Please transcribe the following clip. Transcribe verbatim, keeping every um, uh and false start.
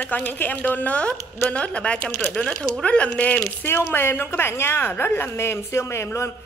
Có những cái em donut, donut là ba trăm rưỡi, donut thú rất là mềm, siêu mềm luôn các bạn nha, rất là mềm, siêu mềm luôn.